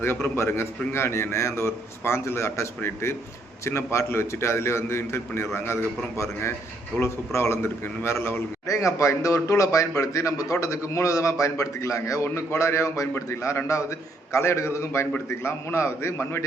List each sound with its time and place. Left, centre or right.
0.0 s a man's voice: left
7.0 s a man's voice: left
8.6 s a man's voice: left